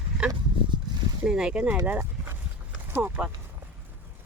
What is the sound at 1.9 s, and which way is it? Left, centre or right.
Dog, right.